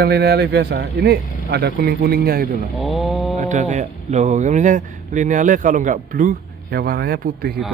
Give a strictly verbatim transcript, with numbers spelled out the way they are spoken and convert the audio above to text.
Yang lineale biasa, ini ada kuning-kuningnya gitu loh. Oh. Ada kayak loh, maksudnya lineale kalau nggak blue ya warnanya putih gitu.